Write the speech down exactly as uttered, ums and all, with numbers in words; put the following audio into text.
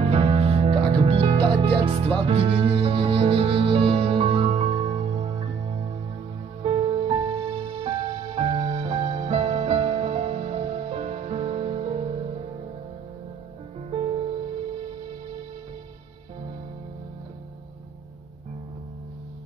Как будто детство ты.